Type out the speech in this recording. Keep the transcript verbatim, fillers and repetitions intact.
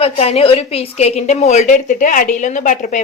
വെക്കാൻ ഒരു പീസ് കേക്കിന്റെ മോൾഡ് എടുത്തിട്ട് അടിയിലൊന്ന് ബട്ടർ പേപ്പർ.